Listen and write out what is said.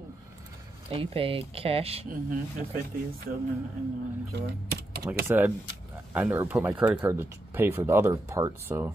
And you pay cash? Mm-hmm. The 50 is still in the drawer. Like I said, I never put my credit card to pay for the other part, so.